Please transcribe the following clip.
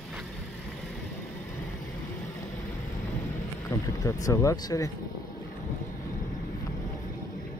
Комплектация Luxury.